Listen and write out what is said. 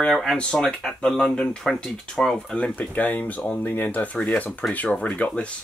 Mario and Sonic at the London 2012 Olympic Games on the Nintendo 3DS. I'm pretty sure I've already got this.